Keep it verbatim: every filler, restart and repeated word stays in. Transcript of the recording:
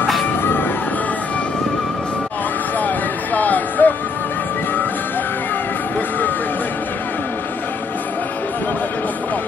On the side, on the side. Go. Quick, quick, quick, quick. That's it. Get over that big one. Come on.